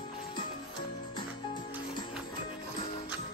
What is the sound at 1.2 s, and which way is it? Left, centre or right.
Music, centre.